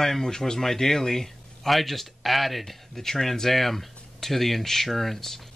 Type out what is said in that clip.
Which was my daily, I just added the Trans Am to the insurance.